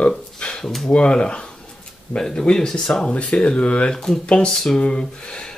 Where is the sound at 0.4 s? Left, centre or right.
Left.